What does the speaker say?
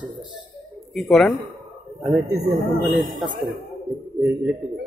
কি করেন? আমি টিসিএল কোম্পানির কাজ করি, ইলেকট্রিক।